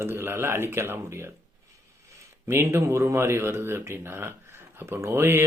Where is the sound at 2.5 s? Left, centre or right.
Right.